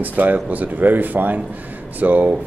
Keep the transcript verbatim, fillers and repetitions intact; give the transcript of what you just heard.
Style was it very fine. So.